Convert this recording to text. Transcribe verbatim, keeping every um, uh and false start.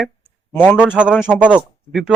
মণ্ডল সাধারণ সম্পাদক বিপ্লব।